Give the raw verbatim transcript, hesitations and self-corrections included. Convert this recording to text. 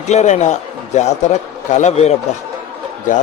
Regular అయిన జాతర కళ వేరబ్బా.